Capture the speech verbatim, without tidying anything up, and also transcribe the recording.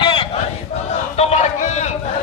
তোমার কি?